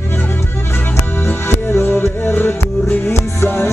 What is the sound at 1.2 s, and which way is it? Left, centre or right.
Music, left.